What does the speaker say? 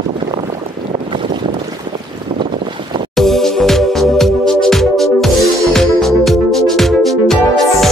(no speech)